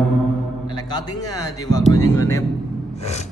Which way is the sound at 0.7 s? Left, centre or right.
Centre.